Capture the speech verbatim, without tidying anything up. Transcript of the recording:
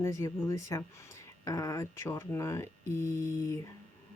З'явилися е, чорна і.